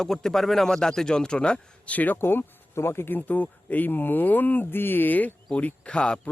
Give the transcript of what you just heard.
করতে পারবে না, আমার দাঁতে যন্ত্রণা, সেরকম তোমাকে কিন্তু এই মন দিয়ে পরীক্ষা।